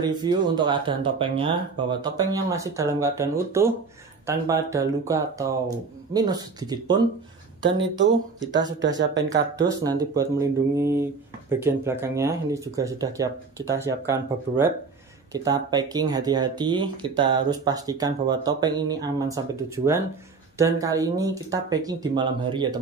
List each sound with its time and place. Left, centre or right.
0.0 s speech: centre
7.6 s speech: right
9.3 s speech: centre